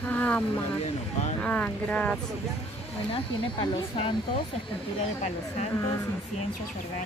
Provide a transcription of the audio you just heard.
Ah, ma. Ah, grazie. Buenas, tiene palos santos, escultura de palos santos, inciensos.